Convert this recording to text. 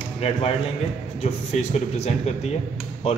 Red wire लेंगे जो face को रिप्रेजेंट करती है और।